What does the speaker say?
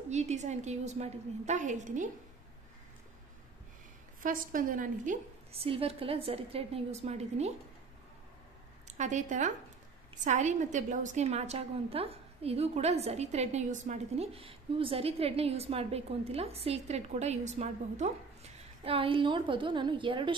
ಈ ಡಿಸೈನ್ಗೆ ಯೂಸ್ ಮಾಡಿದ್ದೀನಿ ಅಂತ ಹೇಳ್ತೀನಿ. ಫಸ್ಟ್ ಬಂದು ನಾನಿಲ್ಲಿ ಸಿಲ್ವರ್ ಕಲರ್ ಝರಿ ಥ್ರೆಡ್ನ ಯೂಸ್ ಮಾಡಿದ್ದೀನಿ. ಅದೇ ಥರ ಸ್ಯಾರಿ ಮತ್ತು ಬ್ಲೌಸ್ಗೆ ಮ್ಯಾಚ್ ಆಗುವಂಥ ಇದು ಕೂಡ ಝರಿ ಥ್ರೆಡ್ನ ಯೂಸ್ ಮಾಡಿದ್ದೀನಿ. ನೀವು ಝರಿ ಥ್ರೆಡ್ನ ಯೂಸ್ ಮಾಡಬೇಕು ಅಂತಿಲ್ಲ, ಸಿಲ್ಕ್ ಥ್ರೆಡ್ ಕೂಡ ಯೂಸ್ ಮಾಡಬಹುದು. ಇಲ್ಲಿ ನೋಡ್ಬೋದು, ನಾನು ಎರಡು